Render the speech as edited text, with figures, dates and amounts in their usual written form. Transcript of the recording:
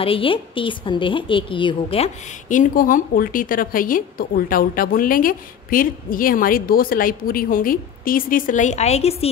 ये 30 फंदे हैं, एक ये हो गया। इनको हम उल्टी तरफ है ये तो उल्टा उल्टा बुन लेंगे। फिर ये हमारी 2 सिलाई पूरी होंगी, तीसरी सिलाई आएगी।